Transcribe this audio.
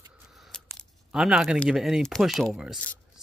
I'm not going to give it any pushovers.